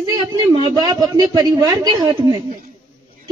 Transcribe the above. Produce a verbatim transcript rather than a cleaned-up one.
अपने माँ बाप, अपने परिवार के हाथ में।